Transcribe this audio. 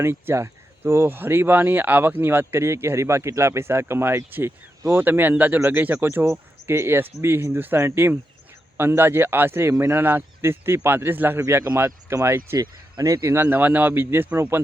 ચા. તો હરિભાની આવકની વાત કરીએ કે હરિભા કેટલા પૈસા કમાય છે, તો તમે અંદાજો લગાવી શકો છો કે એસબી હિન્દુસ્તાની ટીમ અંદાજે આશરે મહિનાના 30થી 35 લાખ રૂપિયા કમાય છે અને તેમના નવા નવા બિઝનેસ પણ ઓપન.